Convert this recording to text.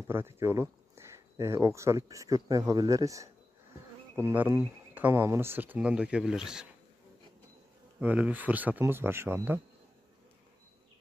Pratik yolu. Oksalik püskürtme yapabiliriz. Bunların tamamını sırtından dökebiliriz. Öyle bir fırsatımız var şu anda.